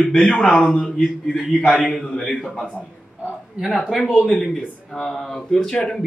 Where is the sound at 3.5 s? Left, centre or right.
Centre.